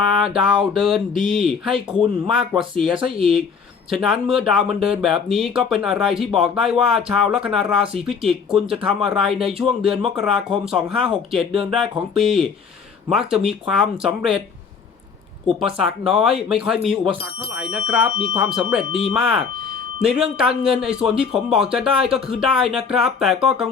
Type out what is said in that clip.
ดาวเดินดีให้คุณมากกว่าเสียซะอีก ฉะนั้นเมื่อดาวมันเดินแบบนี้ก็เป็นอะไรที่บอกได้ว่าชาวลัคนาราศีพิจิก คุณจะทำอะไรในช่วงเดือนมกราคม 2567 เดือนแรกของปี มักจะมีความสำเร็จ อุปสรรคน้อย ไม่ค่อยมีอุปสรรคเท่าไหร่นะครับ มีความสำเร็จดีมาก ในเรื่องการเงินไอ้ส่วนที่ผมบอกจะได้ก็คือได้นะครับ แต่ก็กัง